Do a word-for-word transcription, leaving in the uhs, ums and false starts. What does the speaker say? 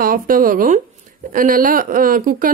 சாஃப்டாக வரும். நல்லா குக்கான.